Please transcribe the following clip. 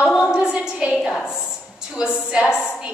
How long does it take us to assess the